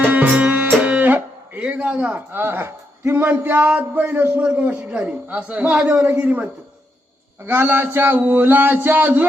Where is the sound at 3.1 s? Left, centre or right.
Right.